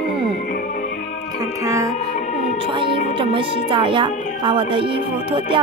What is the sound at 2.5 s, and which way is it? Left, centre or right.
Music, right.